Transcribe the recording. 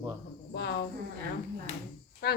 บ่เอาเอา